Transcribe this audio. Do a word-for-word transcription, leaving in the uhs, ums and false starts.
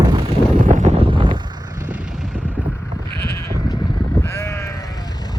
(no speech)